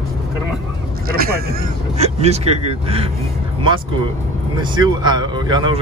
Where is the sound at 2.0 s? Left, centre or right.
Centre.